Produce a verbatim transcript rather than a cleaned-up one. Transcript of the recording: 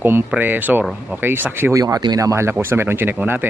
Compressor. Okay, saksi ho yung ating minamahal na customer nung chinek mo natin.